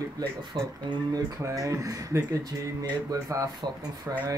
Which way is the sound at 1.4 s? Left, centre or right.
Right.